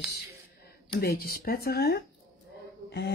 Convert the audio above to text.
Een beetje spetteren.